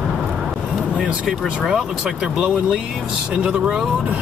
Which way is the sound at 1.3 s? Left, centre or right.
Centre.